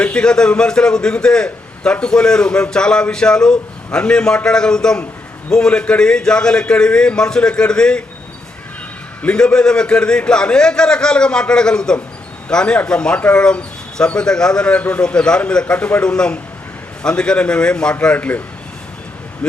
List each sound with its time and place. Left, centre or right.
0.0 s speech: centre
9.2 s speech: centre